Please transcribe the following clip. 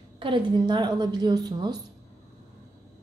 Kare dilimler alabiliyorsunuz.